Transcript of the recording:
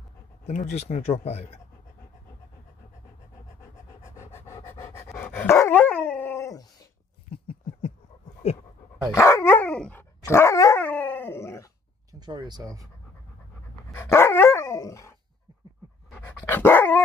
They're not just going to drop out. Hey. Control yourself.